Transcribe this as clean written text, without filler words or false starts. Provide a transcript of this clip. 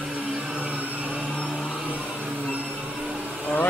All